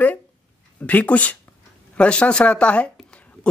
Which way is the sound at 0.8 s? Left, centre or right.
Left.